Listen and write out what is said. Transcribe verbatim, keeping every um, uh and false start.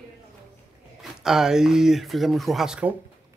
Aí fizemos um churrascão.